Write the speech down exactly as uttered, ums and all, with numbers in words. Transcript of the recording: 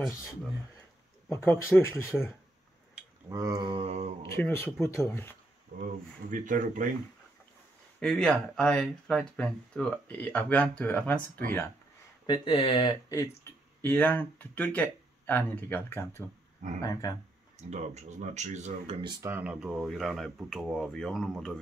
Da. Pa kako su išli sve? Uh, Čime su putovali? uh, with aeroplane? Uh, yeah, I fly to plane to Afghan to Afghanistan to Iran, but uh, it Iran to Turkey illegal come to. Mhm. I come. Dobro, znači iz Afganistana do Irana je putovao avionom, od.